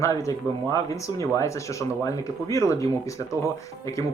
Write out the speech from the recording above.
Навіть якби мав, він сумнівається, що шанувальники повірили б йому після того, як йому.